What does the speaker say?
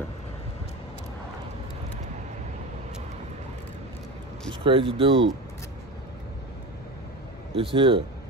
This crazy dude is here.